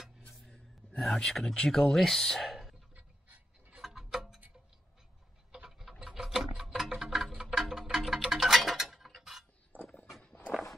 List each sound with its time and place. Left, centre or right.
0.3 s speech: centre
3.8 s music: centre
5.5 s clock: centre
6.0 s music: centre
9.7 s walk: left
10.2 s walk: left